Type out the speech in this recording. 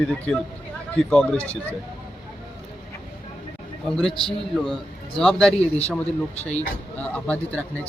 देखील ही काँग्रेसचीच आहे. काँग्रेसची जबाबदारी आहे देशामध्ये लोकशाही अबाधित राखण्याची.